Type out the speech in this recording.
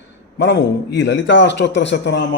మనము ఈ లలితా అష్టోత్తర శతనామ.